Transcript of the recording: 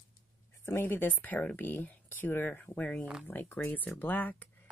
So maybe this pair would be cuter wearing like grays or black.